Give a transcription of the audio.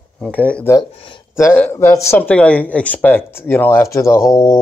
Okay, that's something I expect, you know, after the whole